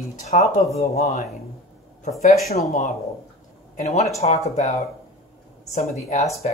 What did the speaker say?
Top of the line professional model, and I want to talk about some of the aspects.